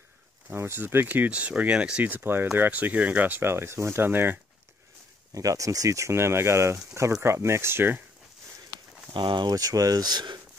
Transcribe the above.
which is a big, huge organic seed supplier. They're actually here in Grass Valley. So I went down there and got some seeds from them. I got a cover crop mixture, which was